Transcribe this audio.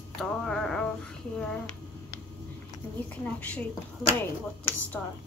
Star over here. And you can actually play with the star.